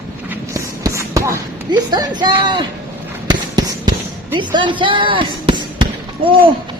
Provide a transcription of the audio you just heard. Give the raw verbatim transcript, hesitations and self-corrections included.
Ah, distansya! Distansya! Oh.